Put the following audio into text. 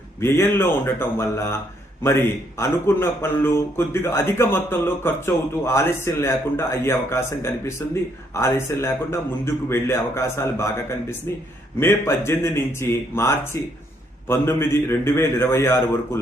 వ్యయంలో ఉండటం వల్ల మరి అనుకున్న పనులు కొద్దిగా అధిక మొత్తంలో ఖర్చు అవుతూ ఆలస్యం లేకుండా అయ్యే అవకాశం కనిపిస్తుంది. ఆలస్యం లేకుండా ముందుకు వెళ్లే అవకాశాలు బాగా కనిపిస్తుంది. మే 18 నుంచి మార్చి 19, 2026 వరకు.